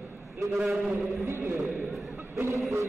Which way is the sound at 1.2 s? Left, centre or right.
Right.